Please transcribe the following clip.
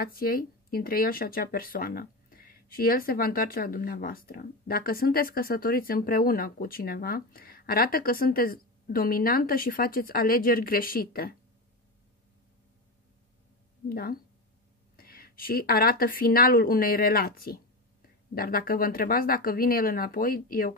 Dintre el și acea persoană. Și el se va întoarce la dumneavoastră. Dacă sunteți căsătoriți împreună cu cineva, arată că sunteți dominantă și faceți alegeri greșite. Da? Și arată finalul unei relații. Dar dacă vă întrebați dacă vine el înapoi, eu